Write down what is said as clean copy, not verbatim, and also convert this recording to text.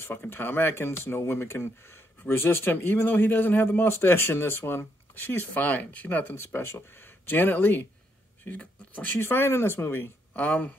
Fucking Tom Atkins. No women can resist him, even though he doesn't have the mustache in this one. She's fine. She's nothing special. Janet Leigh. She's fine in this movie.